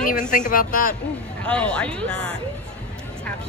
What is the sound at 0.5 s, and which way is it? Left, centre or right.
Speech, left.